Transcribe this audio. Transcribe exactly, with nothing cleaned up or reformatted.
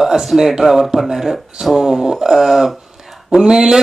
Assistant டைரக்டராக work பண்ணார். So உண்மையிலே.